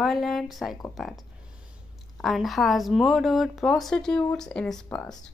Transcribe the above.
Violent psychopath and has murdered prostitutes in his past.